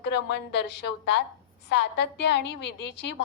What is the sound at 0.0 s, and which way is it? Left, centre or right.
A woman's voice, left.